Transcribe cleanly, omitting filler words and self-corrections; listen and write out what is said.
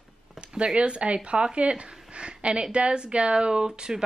There is a pocket, and it does go to